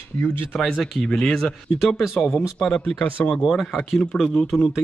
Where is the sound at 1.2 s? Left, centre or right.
Centre.